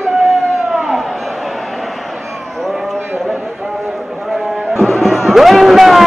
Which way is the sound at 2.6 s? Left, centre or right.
Centre.